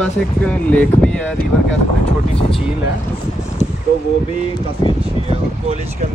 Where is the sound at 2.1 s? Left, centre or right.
Left.